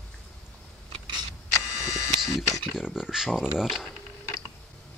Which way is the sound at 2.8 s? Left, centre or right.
Centre.